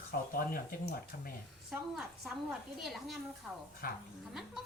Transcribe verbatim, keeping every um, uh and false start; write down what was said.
เข้าตอนเนื่องจากงวดครับแม่ สองงวดสามงวดอยู่เด้ล่ะเนี่ยมันเข้า ครับ คันมันบ่